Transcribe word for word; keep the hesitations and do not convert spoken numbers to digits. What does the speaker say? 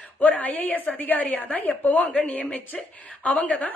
ஒரு ஐஏஎஸ் அதிகாரியா தான் எப்பவும் அங்க நியமிச்சு அவங்க தான்.